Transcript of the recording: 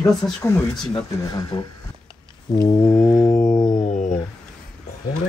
日が差し込む位置になってるね、ちゃんと。おお。これ。